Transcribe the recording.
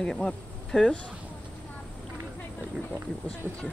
Get my purse. But you got yours with you.